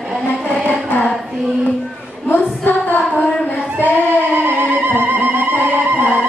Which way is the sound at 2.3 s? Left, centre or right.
Left.